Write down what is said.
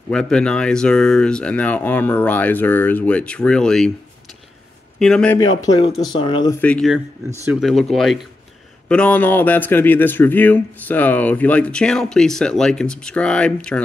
Weaponizers, and now Armorizers, which really, you know, maybe I'll play with this on another figure and see what they look like. But all in all, that's going to be this review. So if you like the channel, please set like and subscribe. Turn